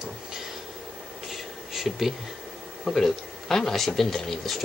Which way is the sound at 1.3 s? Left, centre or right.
Centre.